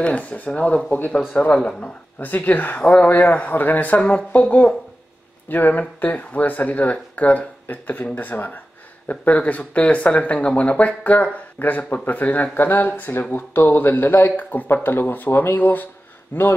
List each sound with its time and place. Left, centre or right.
0.0 s speech: left
1.5 s speech: centre
2.1 s speech: left